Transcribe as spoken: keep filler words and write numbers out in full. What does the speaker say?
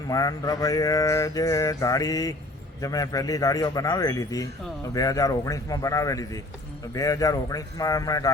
મહેન્દ્રભાઈએ જે ગાડી જે મેં પહેલી ગાડીઓ બનાવેલી હતી, તો બે હજાર ઓગણીસમાં બનાવેલી હતી, તો બે હજાર ઓગણીસમાં એમણે.